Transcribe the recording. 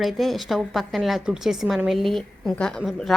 అయితే స్టవ్ పక్కన ఇలా తుడిచేసి మనం వెళ్ళి ఇంకా.